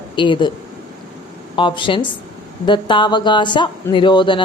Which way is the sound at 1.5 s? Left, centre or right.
Centre.